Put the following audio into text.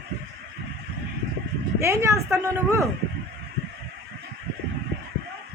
ఏం చేస్తున్నావు నువ్వు?